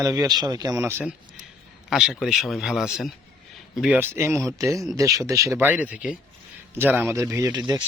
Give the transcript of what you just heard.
Hello viewers, সবাই কেমন আছেন? আশা করি সবাই ভালো আছেন। ভিউয়ার্স, এই মুহূর্তে দেশ ও দেশের বাইরে থেকে যারা আমাদের ভিডিওটি দেখছেন।